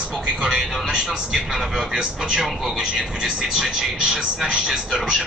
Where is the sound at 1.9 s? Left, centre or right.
Centre.